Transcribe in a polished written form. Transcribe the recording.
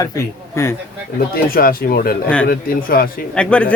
হ্যাঁ, 380 model, accurate 380 একবার।